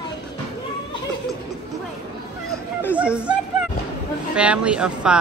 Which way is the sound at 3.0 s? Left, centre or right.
Centre.